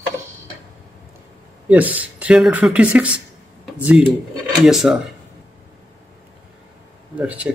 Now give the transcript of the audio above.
Yes, 356 0 PSR. Let's check.